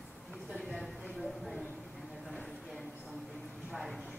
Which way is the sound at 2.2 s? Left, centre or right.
Centre.